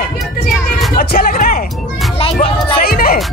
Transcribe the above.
अच्छा लग रहा है? सही में?